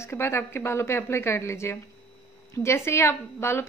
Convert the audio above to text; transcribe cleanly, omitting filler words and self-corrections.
उसके बाद आपके बालों पे अप्लाई कर लीजिए। जैसे ही आप बालों।